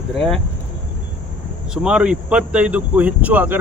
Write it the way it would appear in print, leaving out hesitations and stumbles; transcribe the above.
ಇದ್ರೆ ಸುಮಾರು 25ಕ್ಕೂ ಹೆಚ್ಚು.